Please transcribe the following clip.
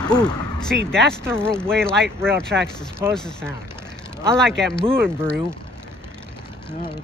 Ooh, see, that's the way light rail tracks is supposed to sound. Unlike at Moo and Brew.